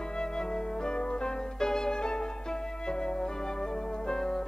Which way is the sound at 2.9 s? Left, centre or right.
Left.